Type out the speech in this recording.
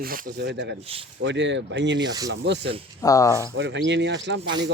হতেছে, ওই দেখেন, ওইটা ভেঙে নিয়ে আসলাম, বুঝছেন? ওইটা ভেঙে নিয়ে আসলাম পানি।